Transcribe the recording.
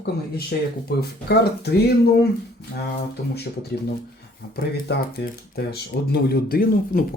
І ще я купив картину, тому що потрібно привітати теж одну людину. Ну,